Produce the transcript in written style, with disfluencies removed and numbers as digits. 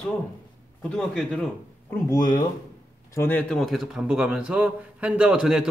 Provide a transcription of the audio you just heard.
고등학교 애들은. 그럼 뭐예요? 전에 했던 거 계속 반복하면서 handout 전에 했던.